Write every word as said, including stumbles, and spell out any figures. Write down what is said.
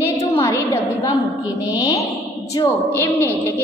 તું મારી ડબ્બીમાં મૂકીને જો. એમને એટલે કે.